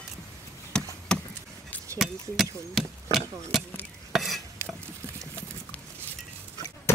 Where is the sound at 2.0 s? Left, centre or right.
Centre.